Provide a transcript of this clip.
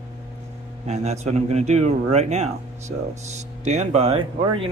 And that's what I'm going to do right now. So stand by, or you